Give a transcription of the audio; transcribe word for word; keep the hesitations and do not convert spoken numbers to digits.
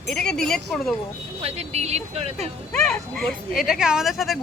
এটাকে ডিলিট করে দেবো। বলছে ডিলিট করে দেবো। এটাকে আমাদের সাথে।